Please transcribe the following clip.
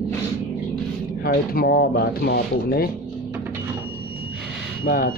ហើយថ្មបាទថ្មពុះនេះបាទ។